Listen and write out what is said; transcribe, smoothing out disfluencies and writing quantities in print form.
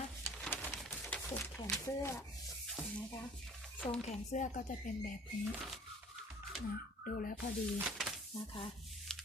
เก็บแขนเสื้อ เห็นไหมคะทรงแขนเสื้อก็จะเป็นแบบนี้ นะดูแล้วพอดี นะคะ